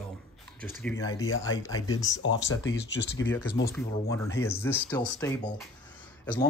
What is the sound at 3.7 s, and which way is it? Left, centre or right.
Speech, centre.